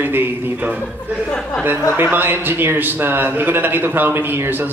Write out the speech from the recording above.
Dito. And then may mga engineers na hindi ko na nakita for how many years.